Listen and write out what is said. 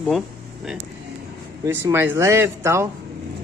Bom, né? Com esse mais leve e tal.